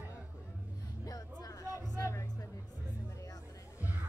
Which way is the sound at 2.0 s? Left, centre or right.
Left.